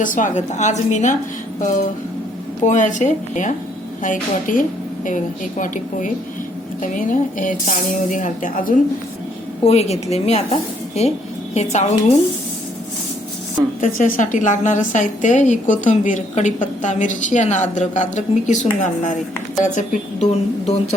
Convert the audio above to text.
स्वागत. आज मी ना पोह्याचे हा एक वाटी, हे बघा, एक वाटी पोहे आता मी ना हे चाळणीमध्ये घालते. अजून पोहे घेतले मी. आता हे हे चाळून होऊन त्याच्यासाठी लागणारं साहित्य ही कोथिंबीर, कढीपत्ता, मिरची आणि अद्रक. अद्रक मी किसून घालणार आहे. त्याचं पीठ दोन दोन.